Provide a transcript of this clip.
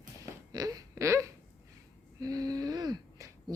อืมอืม